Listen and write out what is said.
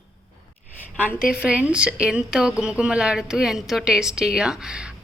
అంతే ఫ్రెండ్స్, ఎంతో గుమగుమలాడుతూ ఎంతో టేస్టీగా.